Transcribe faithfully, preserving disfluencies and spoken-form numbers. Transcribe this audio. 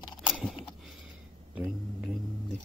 Ring, ring.